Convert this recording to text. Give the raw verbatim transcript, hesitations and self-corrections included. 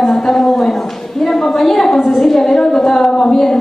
Está muy bueno. Miren, compañeras, con Cecilia Beroldo estábamos viendo.